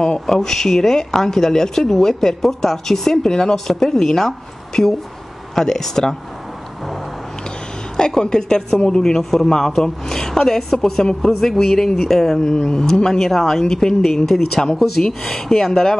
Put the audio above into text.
A uscire anche dalle altre due per portarci sempre nella nostra perlina più a destra. Ecco anche il terzo modulino formato. Adesso possiamo proseguire in maniera indipendente, diciamo così, e andare avanti.